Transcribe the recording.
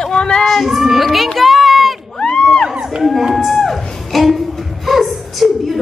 Woman, looking good. Wonderful husband Matt, and has two beautiful.